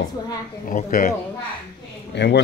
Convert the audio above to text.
That's what happened. Okay. And what